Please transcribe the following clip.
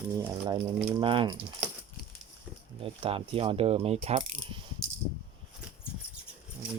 มีอะไรในนี้มั่ง ได้ตามที่ออเดอร์ไหมครับ